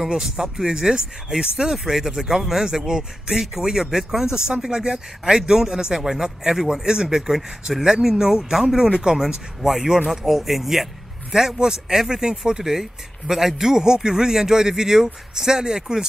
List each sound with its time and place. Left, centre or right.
0.0 s speech: centre
8.9 s speech: right
9.6 s speech: centre